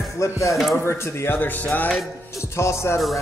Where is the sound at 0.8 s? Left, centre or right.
Left.